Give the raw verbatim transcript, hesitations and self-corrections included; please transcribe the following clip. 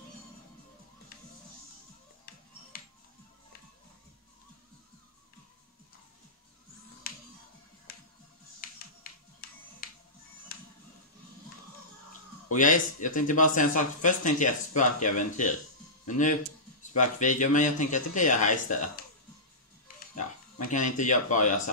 Och jag, är, jag tänkte bara säga en sak. Först tänkte jag spökäventyr. Men nu spökvideo, men jag tänker att det blir det här istället. Ja, man kan inte göra, bara göra så.